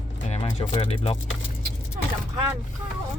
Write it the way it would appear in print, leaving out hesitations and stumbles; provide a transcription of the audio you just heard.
เป็นไงบ้างโชเฟอร์ diff lock ไม่สำคัญข้าว